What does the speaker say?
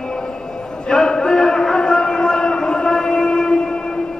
جد الحسن والحسين.